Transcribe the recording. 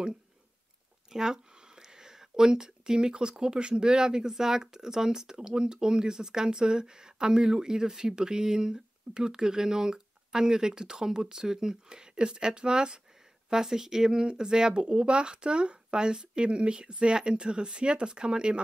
Ja. Und die mikroskopischen Bilder, wie gesagt, sonst rund um dieses ganze Amyloide Fibrin, Blutgerinnung, angeregte Thrombozyten, ist etwas, was ich eben sehr beobachte, weil es eben mich sehr interessiert. Das kann man eben